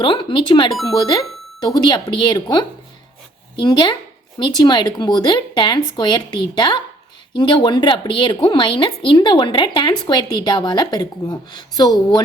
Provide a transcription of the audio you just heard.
மீச்சிமா எடுக்கும்போது தொகுதி அப்படியே இருக்கும். இங்கே மீச்சிமா எடுக்கும்போது tan square theta, இங்கே ஒன்று அப்படியே இருக்கும், மைனஸ் இந்த ஒன்றை டேன் ஸ்கொயர் தீட்டாவால் பெருக்குவோம். ஸோ.